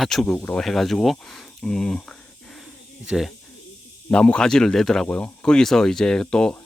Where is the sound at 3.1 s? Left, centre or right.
Centre.